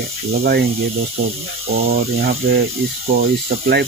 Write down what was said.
लगाएंगे दोस्तों। और यहाँ पे इसको इस सप्लाई।